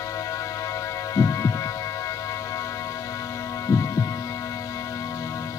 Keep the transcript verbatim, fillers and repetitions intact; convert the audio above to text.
(no speech)